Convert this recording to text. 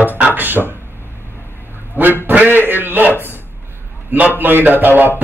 Action. We pray a lot, not knowing that our